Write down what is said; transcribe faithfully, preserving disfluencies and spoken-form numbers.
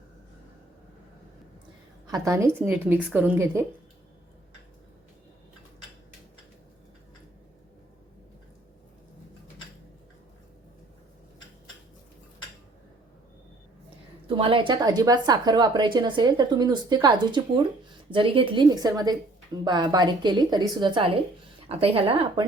हातानेच नीट मिक्स करून घेते. तुम्हाला याच्यात अजिबात साखर वापरायची नसेल तर तुम्ही नुसते काजूची पूड जरी घेतली मिक्सरमध्ये बा बारीक केली तरीसुद्धा चालेल. आता ह्याला आपण.